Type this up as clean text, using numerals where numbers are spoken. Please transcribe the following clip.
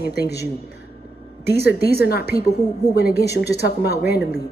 thing as you. These are not people who went against you. I'm just talking about randomly.